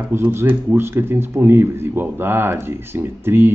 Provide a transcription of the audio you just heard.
Com os outros recursos que ele tem disponíveis, igualdade, simetria.